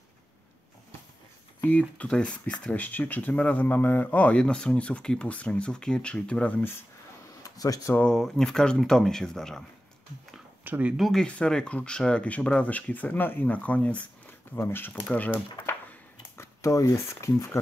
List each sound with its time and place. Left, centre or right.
1.6 s speech: centre
4.4 s speech: centre
7.4 s speech: left
8.0 s speech: centre
10.6 s speech: centre
11.0 s speech: centre
11.2 s speech: centre
14.2 s a sound: left
15.0 s speech: centre
16.3 s speech: left